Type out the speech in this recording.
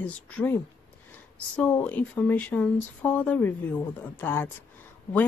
His dream. So information further revealed that when.